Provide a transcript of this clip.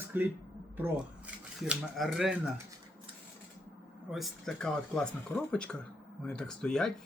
Clip Pro фірма Arena. Ось така от класна коробочка. Вони так стоять.